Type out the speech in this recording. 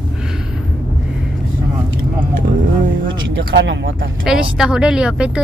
Chính cho khá là mò tàn. Bây giờ tao đây liều bây.